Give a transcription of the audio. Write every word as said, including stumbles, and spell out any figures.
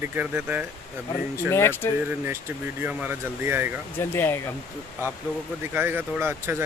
कर देता है। अभी और नेक्स्ट इंशाल्लाह फिर नेक्स्ट वीडियो हमारा जल्दी आएगा, जल्दी आएगा। हम तो आप लोगों को दिखाएगा थोड़ा अच्छा।